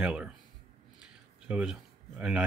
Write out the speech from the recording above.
So, and I